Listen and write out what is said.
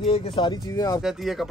ये कि सारी चीज़ें आप कहती है।